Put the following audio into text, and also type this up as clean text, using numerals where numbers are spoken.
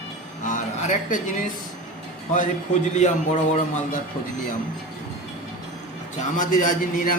আর আরেকটা জিনিস হয় যে ফজলি আম, বড় বড় মালদার ফজলি আম। আচ্ছা, আমাদের আজ নিরামিষ।